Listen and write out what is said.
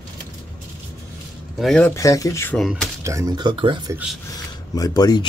And I got a package from Diamond Cut Graphics. My buddy